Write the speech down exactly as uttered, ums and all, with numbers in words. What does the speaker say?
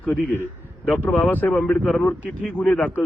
कधी गेले? डॉक्टर बाबासाहेब आंबेडकरांवर किती गुन्हे दाखल?